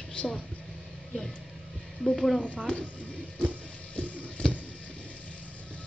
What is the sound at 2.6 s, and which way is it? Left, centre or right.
Speech, left.